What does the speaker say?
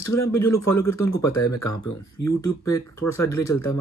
Instagram पे जो लोग फॉलो करते हैं उनको पता है मैं कहाँ पे हूँ। यूट्यूब पे थोड़ा सा डिले चलता है।